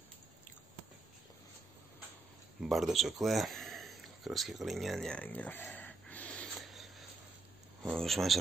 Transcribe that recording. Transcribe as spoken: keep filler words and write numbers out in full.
Бардачок lar краска qilingan, yangi. Xo'sh, mana shu.